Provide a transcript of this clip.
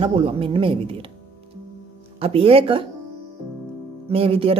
පුළුවන් මෙන්න මේ විදියට. අපි ඒක මේ විදියට.